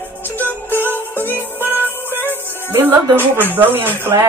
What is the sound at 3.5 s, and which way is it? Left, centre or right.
Speech, right.